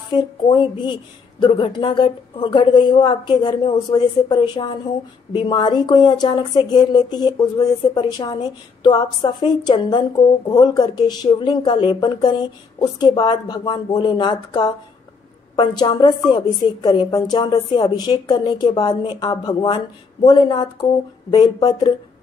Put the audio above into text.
फिर कोई भी दुर्घटना घट गई हो आपके घर में, उस वजह से परेशान हो, बीमारी कोई अचानक से घेर लेती है उस वजह से परेशान है, तो आप सफ़ेद चंदन को घोल करके शिवलिंग का लेपन करें। उसके बाद भगवान भोलेनाथ का पंचामृत से अभिषेक करें। पंचामृत से अभिषेक करने के बाद में आप भगवान भोलेनाथ को बेलपत्र,